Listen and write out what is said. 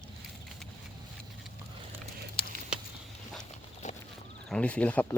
หลังที่สี่แล้วครับ